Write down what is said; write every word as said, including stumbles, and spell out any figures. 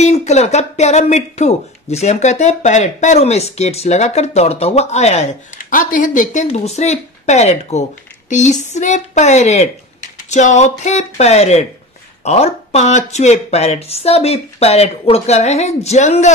Green colour का प्यारा मिट्ठू, जिसे हम कहते हैं पैरेट, पैरों में स्केट्स लगाकर दौड़ता हुआ आया है। आते हैं देखते हैं दूसरे पैरेट को, तीसरे पैरेट, चौथे पैरेट और पांचवें पैरेट। सभी पैरेट उड़कर आए हैं जंगल।